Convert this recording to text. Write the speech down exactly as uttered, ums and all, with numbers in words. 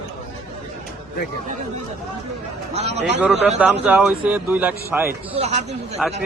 এই গরুটার দাম চাওয়া হয়েছে দুই লাখ ষাট। আর।